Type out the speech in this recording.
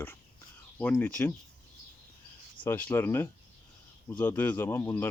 Onun için saçlarını uzadığı zaman bunları